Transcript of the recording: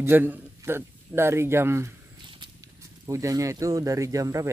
Hujan dari jam, hujannya itu dari jam berapa ya?